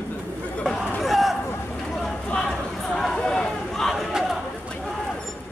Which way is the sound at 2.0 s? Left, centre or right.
Centre.